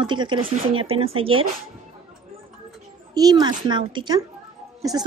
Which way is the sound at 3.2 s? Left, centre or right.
Centre.